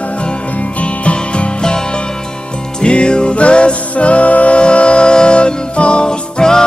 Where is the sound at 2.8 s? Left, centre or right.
Left.